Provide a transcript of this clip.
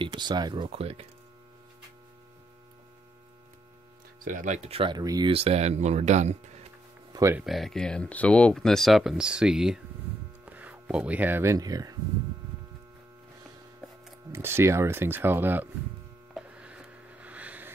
Tape aside real quick. So I'd like to try to reuse that, and when we're done, put it back in. So we'll open this up and see what we have in here. And see how everything's held up.